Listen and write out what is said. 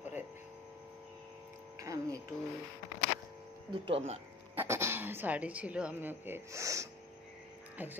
পরে আমি একটু দুটো আমার শাড়ি ছিল, আমি ওকে।